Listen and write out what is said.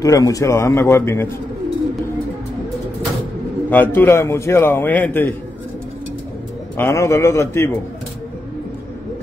Altura de murciélago, déjame coger bien esto. Altura de murciélago, mi gente. Anótale otro tipo.